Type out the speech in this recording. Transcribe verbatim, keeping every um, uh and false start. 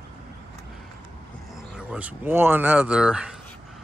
There was one other.